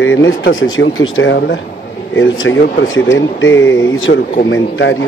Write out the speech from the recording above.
En esta sesión que usted habla, el señor presidente hizo el comentario.